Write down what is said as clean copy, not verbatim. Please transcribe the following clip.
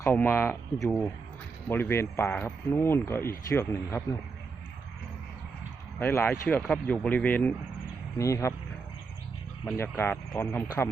เข้ามาอยู่ บริเวณป่าครับนู่นก็อีกเชือกหนึ่งครับนู่น หลายๆเชือกครับอยู่บริเวณ นี้ครับ บรรยากาศตอนค่ำๆ